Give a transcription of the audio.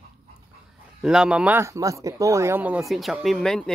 La mamá, más que todo, digámoslo así, Chapín Mente.